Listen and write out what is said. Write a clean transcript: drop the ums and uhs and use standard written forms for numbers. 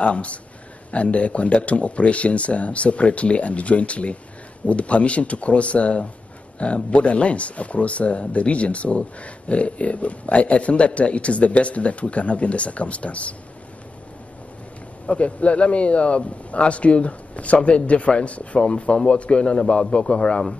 Arms and conducting operations separately and jointly with the permission to cross border lines across the region. So I think that it is the best that we can have in the circumstance. Okay, let me ask you something different from what's going on about Boko Haram.